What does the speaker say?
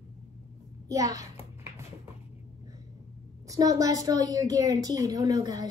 Yeah. It's not last all year guaranteed. Oh no, guys.